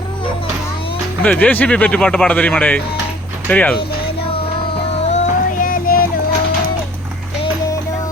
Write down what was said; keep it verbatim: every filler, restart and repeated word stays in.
இந்த ஜேசிபி பற்றி பாட்டு பாட தெரியுமாடே? தெரியாது. ஏலேலோ.